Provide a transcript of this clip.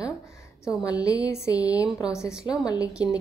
So మళ్ళీ same ప్రాసెస్లో మళ్ళీ కిందికి.